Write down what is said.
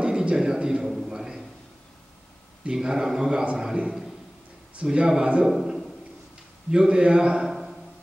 တိတိကျကျသိတော်မူပါတယ်။သင်္ခါရလောကဆိုတာလေဆိုကြပါစို့ရုပ်တရား။